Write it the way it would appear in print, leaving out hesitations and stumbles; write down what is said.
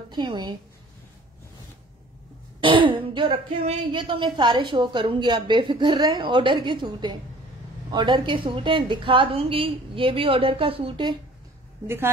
रखे हुए हैं, जो रखे हुए हैं ये तो मैं सारे शो करूंगी, आप बेफिक्र रहें। ऑर्डर के सूट हैं, ऑर्डर के सूट हैं, दिखा दूंगी। ये भी ऑर्डर का सूट है, दिखा।